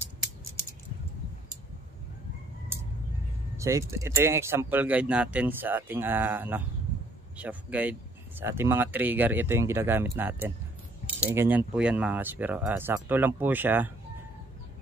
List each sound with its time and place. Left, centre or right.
3.5 s speech: centre